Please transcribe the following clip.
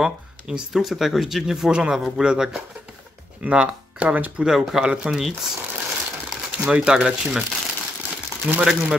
Instrukcja to jakoś dziwnie włożona w ogóle tak na krawędź pudełka, ale to nic. No i tak, lecimy. Numerek numer